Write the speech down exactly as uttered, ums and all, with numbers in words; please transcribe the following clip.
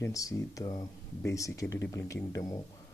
You can see the basic L E D blinking demo.